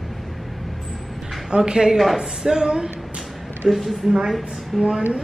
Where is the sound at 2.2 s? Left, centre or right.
Right.